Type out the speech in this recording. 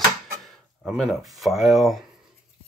I'm going to file.